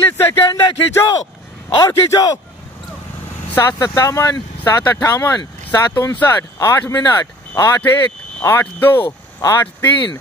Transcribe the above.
Second है, खींचो और खींचो। 7:57, 7:58, 7:59, 8 minute, 8:01, 8:2, 8:3।